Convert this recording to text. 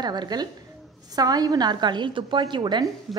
அவர்கள் சாய்வு நாற்காலியில் துப்பாக்கியுடன்.